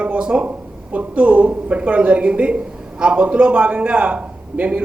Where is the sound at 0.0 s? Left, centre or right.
Right.